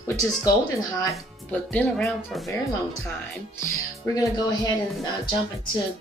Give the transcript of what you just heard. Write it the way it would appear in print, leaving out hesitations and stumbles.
Which is golden hot, but been around for a very long time. We're going to go ahead and jump into